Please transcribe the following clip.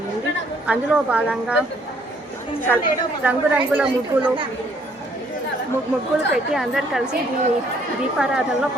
అందులో భాగంగా రంగురంగుల ముగ్గులు పెట్టి అందరు కలిసి దీపారాధనలో.